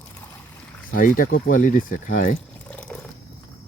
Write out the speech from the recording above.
চাৰিটাকৈ পোৱালি দিছে খাই।